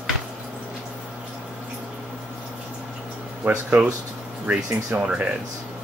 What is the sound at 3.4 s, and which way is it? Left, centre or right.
Speech, right.